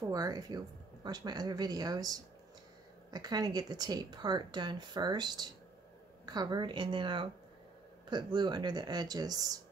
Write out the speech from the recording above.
If you watch my other videos, I kind of get the tape part done first, covered, and then I'll put glue under the edges.